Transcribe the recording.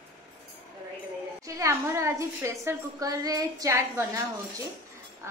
Actually ଆମର ଆଜି pressure କୁକରରେ ଚାଟ୍ ବନା ହେଉଛି।